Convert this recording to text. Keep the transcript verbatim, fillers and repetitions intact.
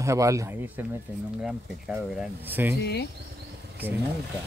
Se vale. Ahí se mete en un gran pecado grande. Sí. Sí. Que nunca.